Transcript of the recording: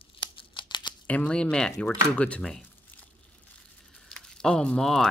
Emily and Matt, you were too good to me. Oh my.